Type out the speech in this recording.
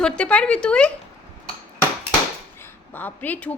ধরতে পারবি তুই? বাপরে।